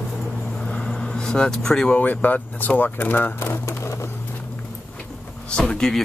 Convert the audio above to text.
So that's pretty well it, bud. That's all I can sort of give you.